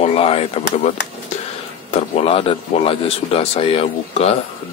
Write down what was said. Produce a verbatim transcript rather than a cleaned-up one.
Pola ya teman-teman, terpola, dan polanya sudah saya buka.